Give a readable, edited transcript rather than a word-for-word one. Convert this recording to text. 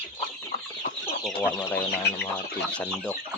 Kukuha muna tayo ng ano, mga tib sandok.